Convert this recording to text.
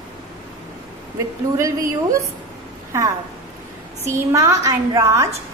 With plural we use have. Seema and Raj.